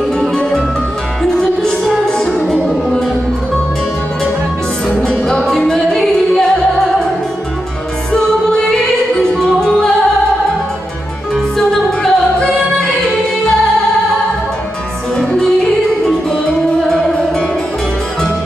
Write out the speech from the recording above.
Tempestade boa, sou própria Maria, sou Lisboa, sou não própria Maria, sou Lisboa.